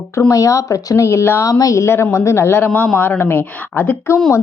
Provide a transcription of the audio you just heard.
ஒற்றுமையாக பிரச்சனை இல்லாமல் இல்லறம் வந்து நல்லறமாக மாறணுமே, அதுக்கும்.